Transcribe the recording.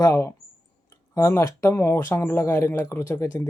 ഭാവം, അത് നഷ്ടം, മോക്ഷം, അങ്ങനെയുള്ള കാര്യങ്ങളെക്കുറിച്ചൊക്കെ.